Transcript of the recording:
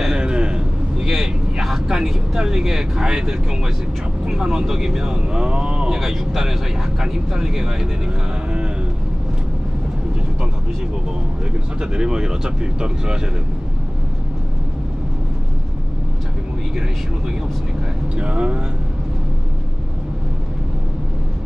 네네. 이게 약간 힘 딸리게 가야 될 경우가 있어요. 조금만 언덕이면 얘가 6단에서 약간 힘 딸리게 가야 되니까. 네. 이제 6단 다 드신 거고 여기는 살짝 내리막이라 어차피 6단 들어가셔야 되고. 어차피 뭐 이 길은 신호등이 없으니까요. 아.